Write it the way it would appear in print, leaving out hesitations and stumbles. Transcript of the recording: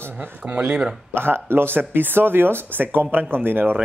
Como libro. Ajá, los episodios se compran con dinero real.